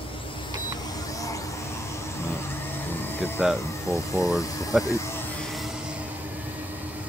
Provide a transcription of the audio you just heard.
Didn't get that in full forward flight.